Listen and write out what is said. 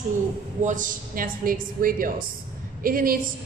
To watch Netflix videos. It needs